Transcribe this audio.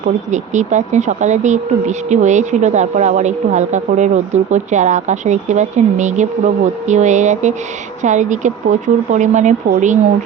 পড়েছি। দেখতেই পাচ্ছেন সকালের দিকে একটু বৃষ্টি হয়েছিল, তারপর আবার একটু হালকা করে রোদ্দুর করছে। আর আকাশে দেখতে পাচ্ছেন মেঘে পুরো ভর্তি হয়ে গেছে, চারিদিকে প্রচুর পরিমাণে ফড়িং।